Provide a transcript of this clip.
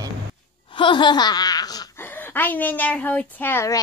I'm in our hotel right.